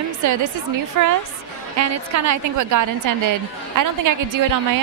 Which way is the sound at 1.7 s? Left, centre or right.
Right.